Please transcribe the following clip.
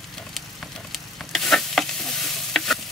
(no speech)